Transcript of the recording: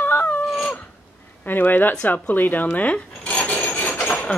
Anyway, that's our pulley down there.